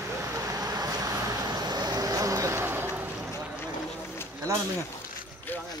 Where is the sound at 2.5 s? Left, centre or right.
Right.